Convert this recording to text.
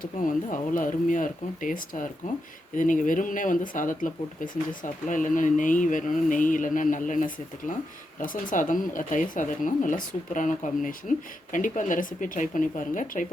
வந்து அவ்வளோ அருமையாக இருக்கும், டேஸ்ட்டாக இருக்கும். இது நீங்கள் வெறுமனே வந்து சாதத்தில் போட்டு பிசைஞ்சு சாப்பிட்லாம். இல்லைன்னா நெய் வேணும்னா நெய், இல்லைன்னா நல்லெண்ணெய் சேர்த்துக்கலாம். ரசம் சாதம், தயிர் சாதம்லாம் நல்லா சூப்பரான காம்பினேஷன். கண்டிப்பாக அந்த ரெசிபி ட்ரை பண்ணி பாருங்கள். ட்ரை.